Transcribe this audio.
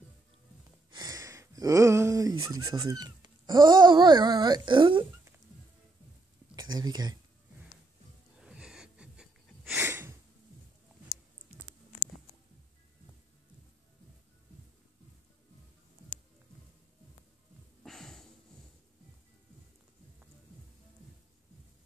Oh, you silly sausage. Oh, right. Okay, there we go.